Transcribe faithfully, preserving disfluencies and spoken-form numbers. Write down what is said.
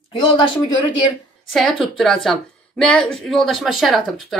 Yoldaşımı görür, deyir, sənə tutduracam. Mən yoldaşıma şər atıb tutduracam.